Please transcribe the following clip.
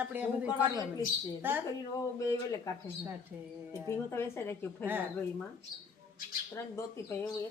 આપણે આ બધું કરવાની એટલી જ છે. દીકરીનો વહુ બે વેલે કાંઠે છે. કાંઠે. તે ભીહું તો વેસે રાખ્યું ફેરવા ગઈમાં. ત્રણ દોતી પછી એવું.